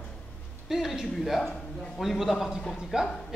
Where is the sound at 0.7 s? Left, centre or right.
Centre.